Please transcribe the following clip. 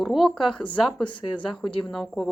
Уроках, записи заходів науково.